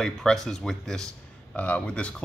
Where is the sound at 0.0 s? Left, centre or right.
Centre.